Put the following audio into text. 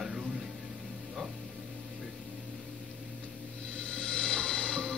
Luli, ¿no? Sí.